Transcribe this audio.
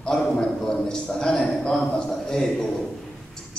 Argumentoinnista hänen kantansa ei tullut.